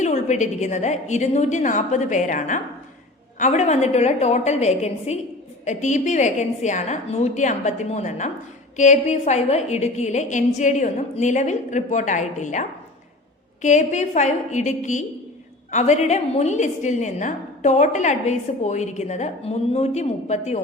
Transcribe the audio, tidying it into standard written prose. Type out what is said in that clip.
ഉൾപ്പെട്ടിരിക്കുന്നത് 240 പേരാണ്. അവിടെ വന്നിട്ടുള്ള total vacancy TP വേക്കൻസിയാണ് 153 എണ്ണം. KP 5 ഇടുക്കിയിലെ NJD ഒന്നും നിലവിൽ റിപ്പോർട്ടായിട്ടില്ല. KP 5 Idukki അവരുടെ മുൻ ലിസ്റ്റിൽ നിന്ന് ടോട്ടൽ അഡ്വൈസ് പോയിരിക്കുന്നത് 339.